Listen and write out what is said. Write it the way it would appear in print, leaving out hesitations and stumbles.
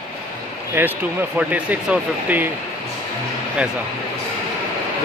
S2 में 46 और 50 ऐसा।